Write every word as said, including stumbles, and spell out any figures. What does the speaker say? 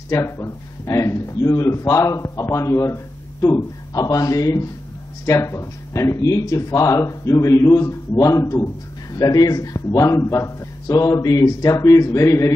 Step and you will fall upon your tooth upon the step, and each fall you will lose one tooth. That is one birth. So the step is very, very.